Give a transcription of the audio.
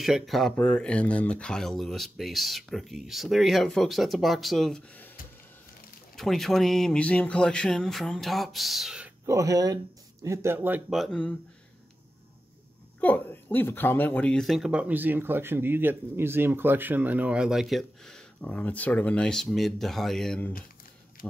Bichette Copper, and then the Kyle Lewis base rookie. So there you have it, folks. That's a box of 2020 Museum Collection from Topps. Go ahead, hit that like button. Go leave a comment. What do you think about Museum Collection? Do you get Museum Collection? I know I like it. It's sort of a nice mid to high end.